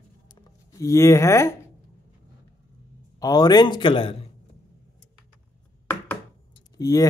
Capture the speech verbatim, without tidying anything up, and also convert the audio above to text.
ये है orange colour, ये।